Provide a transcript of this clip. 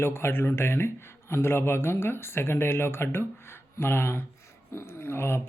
Yellow కార్డులు ఉంటాయని. అందులో భాగంగా second yellow card మన.